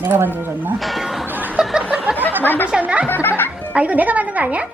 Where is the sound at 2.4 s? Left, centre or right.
Left.